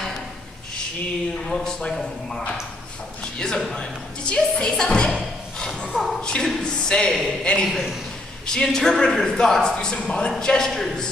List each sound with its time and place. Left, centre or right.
1.5 s a man's voice: centre
10.7 s a woman's voice: centre